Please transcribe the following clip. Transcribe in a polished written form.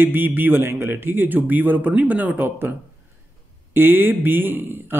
B B वाला angle है, ठीक है, जो बी वाला ऊपर नहीं बना हुआ टॉप पर, A B।